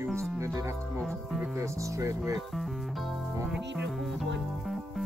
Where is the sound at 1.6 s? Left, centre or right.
Right.